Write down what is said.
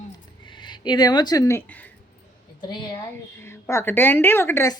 ఇదేమో చున్నీ. ఒకటే అండి, ఒక డ్రెస్.